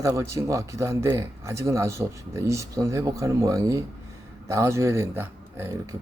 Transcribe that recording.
바닥을 친 것 같기도 한데 아직은 알 수 없습니다. 20선 회복하는 모양이 나와줘야 된다. 예, 이렇게.